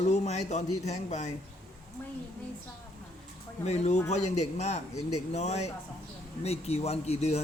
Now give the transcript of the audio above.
รู้ไหมตอนที่แท้งไป ไม่ทราบค่ะ ไม่รู้เพราะยังเด็กมากยังเด็กน้อย 2 เดือน ไม่กี่วันกี่เดือน